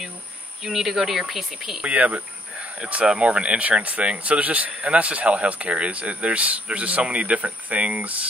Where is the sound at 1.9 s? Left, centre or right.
Right.